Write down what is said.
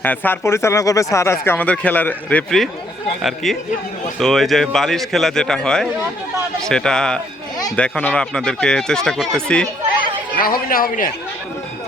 হ্যাঁ, স্যার পরিচালনা করবে। স্যার আজকে আমাদের খেলার রেফারি আর কি। তো এই যে বালিশ খেলা যেটা হয় সেটা দেখানোর আপনাদেরকে চেষ্টা করতেছি। না হবে না, হবে না।